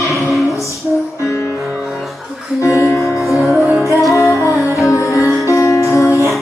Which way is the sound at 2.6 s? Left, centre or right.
Left.